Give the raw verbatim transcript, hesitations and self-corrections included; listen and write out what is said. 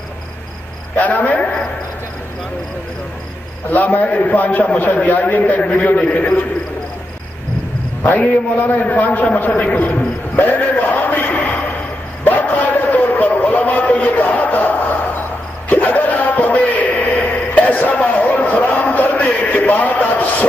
क्या नाम है? अल्लामा इरफान शाह मशहदी। आइए इनका एक वीडियो देखें। आइए ये मौलाना इरफान शाह मशहदी को सुनिए। मैंने वहां भी बाकायदा तौर पर उलमा को ये कहा था कि अगर आप हमें ऐसा माहौल फराहम कर दें कि बात आप।